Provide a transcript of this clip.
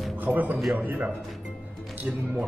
เขาเป็นคนเดียวที่แบบ กินหมด